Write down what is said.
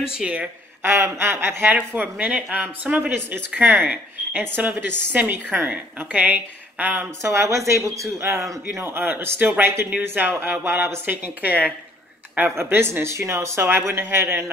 Here. I've had it for a minute. Some of it is current and some of it is semi-current, okay? So I was able to, still write the news out while I was taking care of a business, you know. So I went ahead and